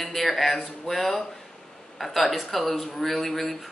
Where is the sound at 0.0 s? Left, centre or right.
Centre.